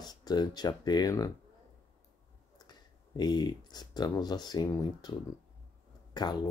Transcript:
Bastante a pena. E estamos assim muito calor.